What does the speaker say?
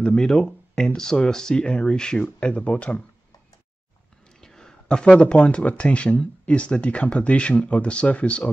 The middle and soil CN ratio at the bottom. A further point of attention is the decomposition of the surface.